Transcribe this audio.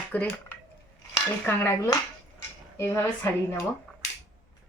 করে এই কাঁকড়াগুলো এইভাবে ছাড়িয়ে নেব।